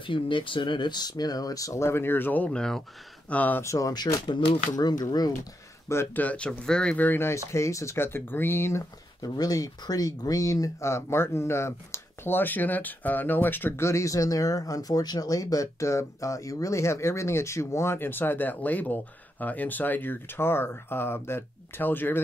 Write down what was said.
Few nicks in it. It's, you know, it's 11 years old now, so I'm sure it's been moved from room to room. But it's a very, very nice case. It's got the green, the really pretty green Martin plush in it. No extra goodies in there, unfortunately, but you really have everything that you want inside that label, inside your guitar, that tells you everything.